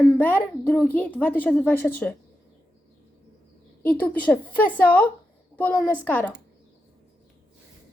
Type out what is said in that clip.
November 2 2023. I tu pisze FSO Polonezkaro.